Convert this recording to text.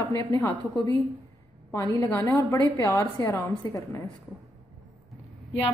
आपने अपने हाथों को भी पानी लगाना है और बड़े प्यार से आराम से करना है इसको। ये।